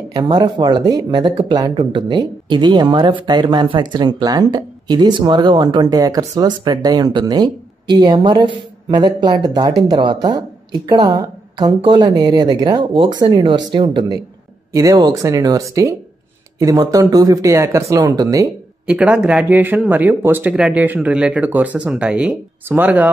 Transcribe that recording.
MRF వాళ్ళది Medak plant ఉంటుంది. ఇది MRF tyre manufacturing plant. ఇది సుమారుగా 120 ఏకర్స్ లో స్ప్రెడ్ అయి ఉంటుంది. ఈ ఎంఆర్ఎఫ్ మెదక్ ప్లాంట్ దాటిన తర్వాత ఇక్కడ కంకోల్ అనే ఏరియా దగ్గర వోక్సెన్ యూనివర్సిటీ ఉంటుంది. ఇదే వోక్సెన్ యూనివర్సిటీ. ఇది మొత్తం 250 ఏకర్స్ లో ఉంటుంది. ఇక్కడ గ్రాడ్యుయేషన్ మరియు post graduation related courses ఉంటాయి. సుమారుగా